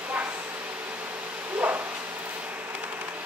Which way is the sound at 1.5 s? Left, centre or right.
Right.